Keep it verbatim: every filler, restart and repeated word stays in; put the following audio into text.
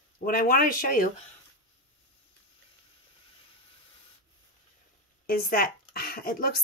What I wanted to show you is that it looks